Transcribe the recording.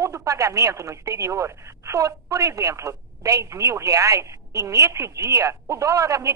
Do pagamento no exterior for, por exemplo, 10 mil reais, e nesse dia o dólar americano.